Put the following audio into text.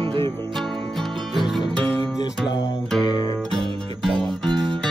Living, just to leave this long-haired country boy.